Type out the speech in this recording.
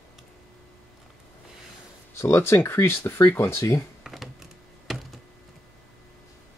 So let's increase the frequency.